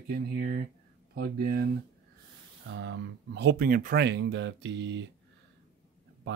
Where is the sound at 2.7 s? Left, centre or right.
Right.